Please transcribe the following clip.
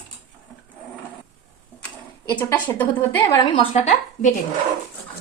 এঁচোড়টা সেদ্ধ হতে হতে এবার আমি মশলাটা বেটে নিই।